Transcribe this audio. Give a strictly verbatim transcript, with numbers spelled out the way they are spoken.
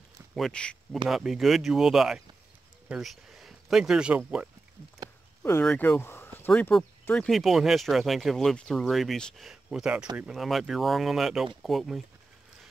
which would not be good. You will die. There's, I think there's a, what, what is it, Rico? Three per, three people in history, I think, have lived through rabies without treatment. I might be wrong on that. Don't quote me.